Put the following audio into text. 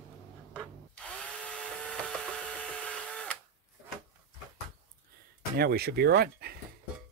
Now we should be right.